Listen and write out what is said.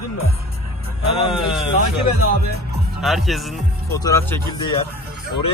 Takip et abi. Herkesin fotoğraf çekildiği yer. Oraya.